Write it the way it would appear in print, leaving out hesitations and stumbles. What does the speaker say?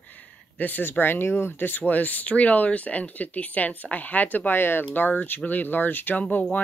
This is brand new. This was $3.50. I had to buy a large, really large jumbo one.